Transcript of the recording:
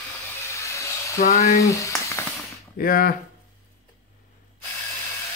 It's trying, yeah.